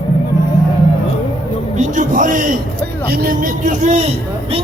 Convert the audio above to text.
민주파리, 인민민주주의,